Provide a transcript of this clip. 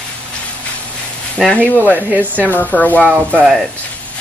Now he will let his simmer for a while, but